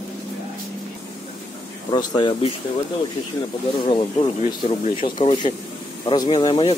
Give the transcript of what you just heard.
Простая обычная вода очень сильно подорожала, тоже 200 рублей. Сейчас, короче, разменная монета.